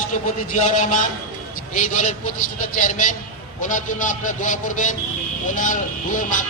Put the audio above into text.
রাষ্ট্রপতি জিয়াউর রহমান এই দলের প্রতিষ্ঠাতা চেয়ারম্যান, ওনার জন্য আপনারা দোয়া করবেন। ওনার রুহের।